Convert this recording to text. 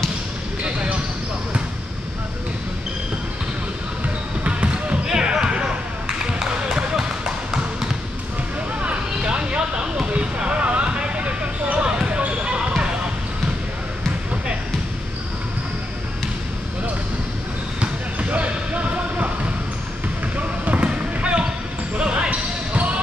加油！小你要等我们一下，还这个正说话，要发过来了。OK。还有，我的来。